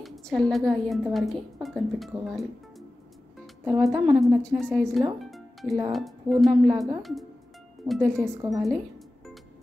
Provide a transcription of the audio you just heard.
చల్లగా అయ్యేంత వరకు పక్కన పెట్టుకోవాలి. తర్వాత మనకు నచ్చిన సైజులో ఇలా పూర్ణంలాగా ముద్దలు చేసుకోవాలి.